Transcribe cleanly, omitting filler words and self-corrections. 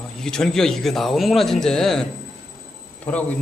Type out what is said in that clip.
이게 전기가 이거 나오는구나, 진짜. 보라고.